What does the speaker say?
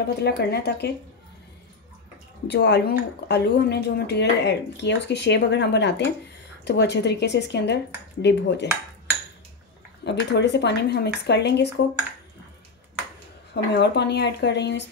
पतला करना है ताकि जो आलू हमने जो मटेरियल ऐड किया उसकी शेप अगर हम बनाते हैं तो वो अच्छे तरीके से इसके अंदर डिप हो जाए। अभी थोड़े से पानी में हम मिक्स कर लेंगे इसको। अब मैं और पानी ऐड कर रही हूँ।